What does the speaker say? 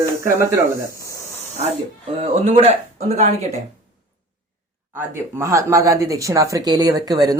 ക്രമത്തിലുള്ളത്. ആദ്യം ഒന്നും കൂടെ ഒന്ന് കാണിക്കട്ടെ. ആദ്യം മഹാത്മാഗാന്ധി ദക്ഷിണാഫ്രിക്കയിലേക്ക് വരുന്നു.